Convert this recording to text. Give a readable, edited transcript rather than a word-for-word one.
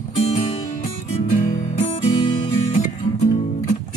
(no speech)